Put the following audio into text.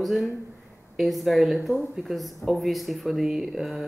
Is very little, because obviously for the